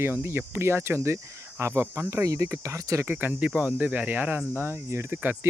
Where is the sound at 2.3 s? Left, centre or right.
Right.